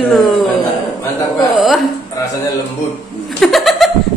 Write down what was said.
Mantap, mantap, Pak. Rasanya lembut.